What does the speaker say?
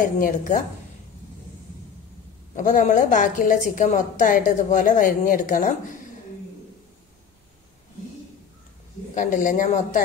വരിഞ്ഞെടുക്കുക. അപ്പോൾ നമ്മൾ ബാക്കിയുള്ള ചിക്കൻ മൊത്തമായിട്ട് ഇതുപോലെ വരിഞ്ഞെടുക്കണം. കണ്ടില്ലേ, ഞാൻ മൊത്തം.